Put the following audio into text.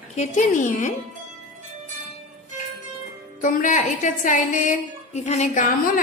কেটে নিয়ে তোমরা এটা চাইলে এখানে গামও।